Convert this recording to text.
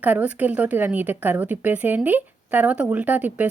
కరువు స్కేల్ తోటి ఇలా నీట్గా కరువు తిప్పేసేయండి. తర్వాత ఉల్టా తిప్పేసి.